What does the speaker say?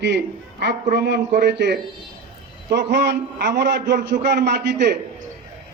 আক্রমণ করেছে, তখন আমরা জলসুখার মাটিতে।